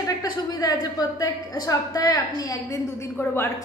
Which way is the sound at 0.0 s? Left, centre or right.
Left.